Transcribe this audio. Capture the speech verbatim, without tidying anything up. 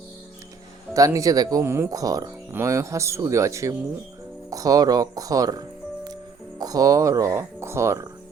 তার নিচে দেখো মুখর, ময় হস্য দেওয়া আছে, মু খ র খর, খ র খর।